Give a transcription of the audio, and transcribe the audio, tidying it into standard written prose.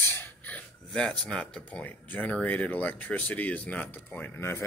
That's not the point. Generated electricity is not the point. And I've